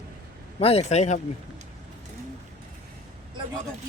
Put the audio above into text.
มาจากไสครับ เราอยู่ทุกที่